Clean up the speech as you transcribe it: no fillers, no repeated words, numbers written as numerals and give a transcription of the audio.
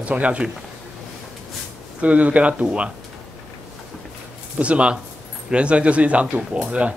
冲下去，这个就是跟他赌嘛，不是吗？人生就是一场赌博，是吧？